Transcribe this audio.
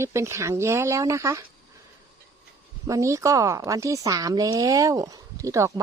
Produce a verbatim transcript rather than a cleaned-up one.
นี่เป็นหางแย้แล้วนะคะ วันนี้ก็วันที่สามแล้วที่ดอก